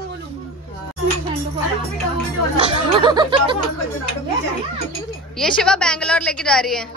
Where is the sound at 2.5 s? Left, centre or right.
Centre.